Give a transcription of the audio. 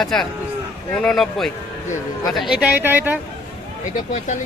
আচ্ছা, 89। আচ্ছা, এটা এটা এটা এটা 45।